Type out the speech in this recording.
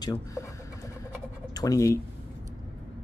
2. 28.